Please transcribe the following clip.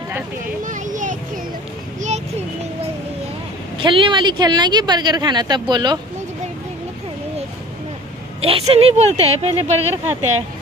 ये खेलने वाली है। खेलने वाली खेलना कि बर्गर खाना, तब बोलो। मुझे बर्गर नहीं खाना, ये खाना। ऐसे नहीं बोलते हैं, पहले बर्गर खाते हैं।